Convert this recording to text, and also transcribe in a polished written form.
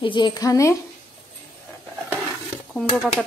এই যে এখানে কুমড়ো পাতা।